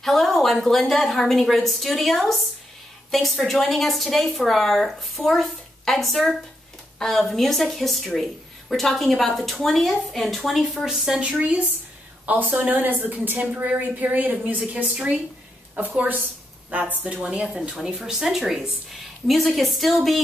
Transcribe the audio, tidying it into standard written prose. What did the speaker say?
Hello, I'm Glenda at Harmony Road Studios. Thanks for joining us today for our fourth excerpt of music history. We're talking about the 20th and 21st centuries, also known as the contemporary period of music history. Of course, that's the 20th and 21st centuries. Music is still being